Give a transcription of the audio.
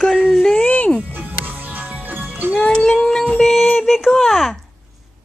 Galing! Galing ng baby ko ah!